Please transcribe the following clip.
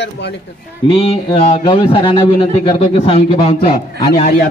मी गवळी सरांना विनंती करतो की साळुंके भाऊंचं आणि आर्या.